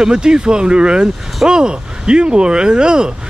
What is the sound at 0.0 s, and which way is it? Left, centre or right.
Speech, right.